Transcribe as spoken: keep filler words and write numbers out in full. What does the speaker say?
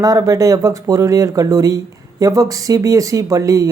Vannarapettai FX பொறியியல் கல்லூரி, FX CBSE பள்ளி.